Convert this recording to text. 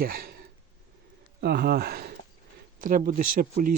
Ага. Треба буде ще полізти.